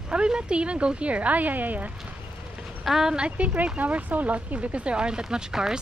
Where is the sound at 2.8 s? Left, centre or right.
Centre.